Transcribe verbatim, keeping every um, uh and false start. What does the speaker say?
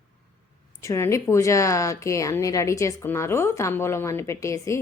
చూడండి, పూజకి అన్నీ రెడీ చేసుకున్నారు, తాంబూలం అన్ని పెట్టేసి.